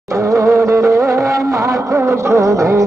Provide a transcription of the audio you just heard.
જોડ રે માથે શોભે.